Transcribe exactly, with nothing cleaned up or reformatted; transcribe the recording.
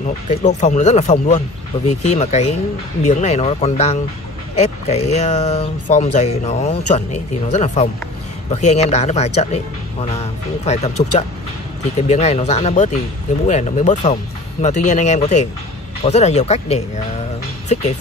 Nó, cái độ phồng nó rất là phồng luôn, bởi vì khi mà cái miếng này nó còn đang ép cái form giày nó chuẩn ấy thì nó rất là phồng. Và khi anh em đá được vài trận ấy, hoặc là cũng phải tầm chục trận thì cái miếng này nó giãn ra bớt thì cái mũi này nó mới bớt phồng. Nhưng mà tuy nhiên anh em có thể có rất là nhiều cách để uh, fix cái.